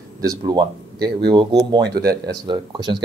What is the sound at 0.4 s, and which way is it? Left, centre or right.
Speech, centre.